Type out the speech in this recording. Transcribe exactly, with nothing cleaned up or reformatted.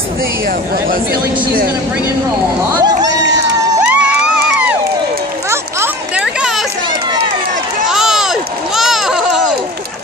The, uh, what was it? Feeling she's going to bring it home on her way down. Oh, oh, there it goes. Oh, whoa.